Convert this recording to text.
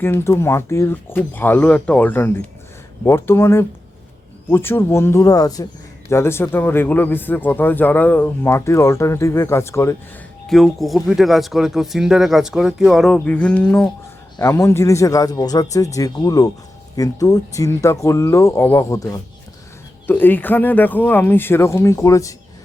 কিন্তু মাটির খুব ভালো একটা অল্টারনেটিভ। বর্তমানে প্রচুর বন্ধুরা আছে যাদের সাথে আমার রেগুলার বেসিসে কথা হয়, যারা মাটির অল্টারনেটিভে কাজ করে। কেউ কোকোপিটে কাজ করে, কেউ সিন্ডারে কাজ করে, কেউ আরও বিভিন্ন এমন জিনিসে গাছ বসাচ্ছে যেগুলো কিন্তু চিন্তা করলেও অবাক হতে হয়। তো এইখানে দেখো আমি সেরকমই করেছি।